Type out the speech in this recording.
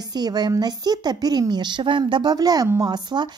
Просеиваем на сито, перемешиваем, добавляем масло.